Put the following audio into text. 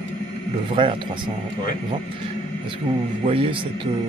Le vrai A320. Ouais. Est-ce que vous voyez cette